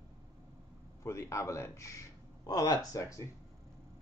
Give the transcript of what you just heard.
for the Avalanche. Well, that's sexy.